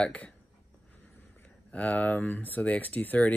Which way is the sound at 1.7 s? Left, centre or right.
Left.